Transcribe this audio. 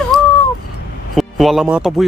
والله ما طب.